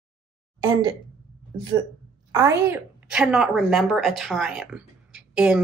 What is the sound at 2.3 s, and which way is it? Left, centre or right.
A woman's voice, centre.